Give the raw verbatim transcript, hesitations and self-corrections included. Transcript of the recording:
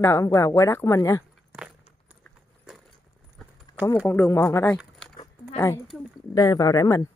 Đầu em vào quay đất của mình nha. Có một con đường mòn ở đây. Đây, đây vào rẫy mình.